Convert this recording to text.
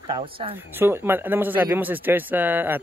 1,000. So, ano masasabi mo, sister, sa